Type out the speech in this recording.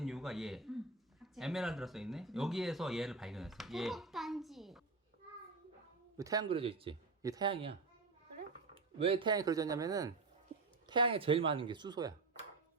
이유가 얘 에메랄드라 써있네. 여기에서 얘를 발견했어. 얘 단지. 태양 그려져 있지. 얘 태양이야. 그래? 왜 태양이 그려졌냐면은 태양에 제일 많은 게 수소야.